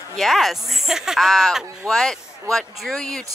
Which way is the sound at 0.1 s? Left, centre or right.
Centre.